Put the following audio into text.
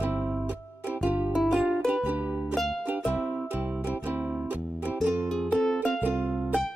(no speech)